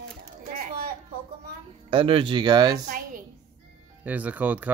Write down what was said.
Guess what? Pokemon? Energy, guys. Fighting. Here's the code card.